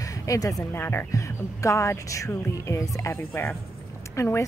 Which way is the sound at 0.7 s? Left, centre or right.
Left.